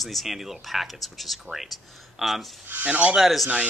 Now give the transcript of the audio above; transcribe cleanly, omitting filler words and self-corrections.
In these handy little packets, which is great. And all that is nice.